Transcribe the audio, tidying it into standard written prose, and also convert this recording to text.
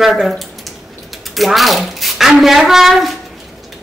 Burger. Wow. I never.